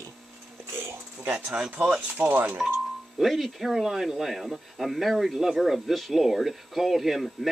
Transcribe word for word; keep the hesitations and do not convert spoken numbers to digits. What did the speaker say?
Okay, we got time. Poets four hundred. Lady Caroline Lamb, a married lover of this lord, called him.